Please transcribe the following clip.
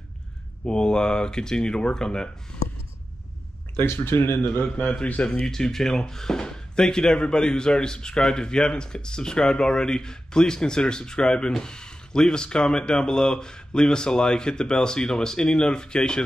We'll continue to work on that. Thanks for tuning in to the Hook 937 YouTube channel. Thank you to everybody who's already subscribed. If you haven't subscribed already, please consider subscribing. Leave us a comment down below. Leave us a like. Hit the bell so you don't miss any notifications.